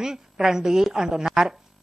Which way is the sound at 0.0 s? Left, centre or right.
Centre.